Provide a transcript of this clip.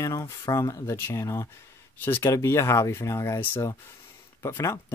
From the channel. It's just got to be a hobby for now, guys. So, but for now,